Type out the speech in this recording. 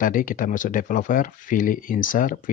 Tadi kita masuk developer, pilih insert,